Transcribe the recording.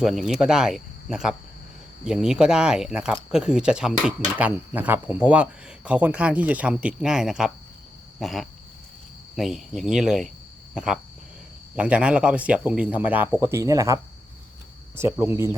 ส่วนอย่างนี้ก็ได้นะครับ อย่างนี้ก็ได้นะครับ ก็คือจะชำติดเหมือนกันนะครับ ผมเพราะว่าเขาค่อนข้างที่จะชำติดง่ายนะครับ นะฮะ นี่อย่างนี้เลยนะครับ หลังจากนั้นเราก็เอาไปเสียบลงดินธรรมดาปกตินี่แหละครับ เสียบลงดิน